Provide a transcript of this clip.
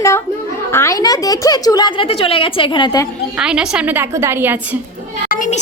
না, আয়না দেখে চুল আঁচড়াতে চলে গেছে এখানেতে। আয়নার সামনে দেখো দাঁড়িয়ে আছে। আমি।